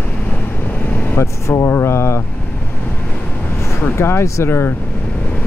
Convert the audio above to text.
But for guys that are